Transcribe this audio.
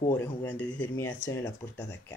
Cuore, con grande determinazione l'ha portata a casa.